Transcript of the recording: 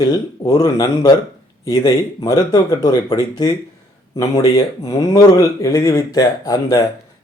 ஒரு நண்பர் இதை மருத்துவ கட்டுரை படித்து நம்முடைய முன்னோர்கள் எழுதி வைத்த அந்த